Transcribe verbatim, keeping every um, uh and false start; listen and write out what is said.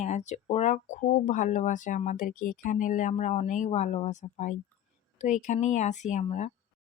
ওরা খুব ভালোবাসে আমাদেরকে, এখানে এলে আমরা অনেক ভালোবাসা পাই, তো এখানেই আসি আমরা।